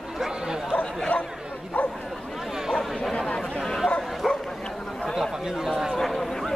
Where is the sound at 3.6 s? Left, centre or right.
Centre.